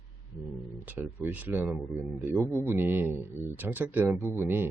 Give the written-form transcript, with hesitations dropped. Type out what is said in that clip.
잘 보이실려나 모르겠는데, 이 부분이, 이 장착되는 부분이.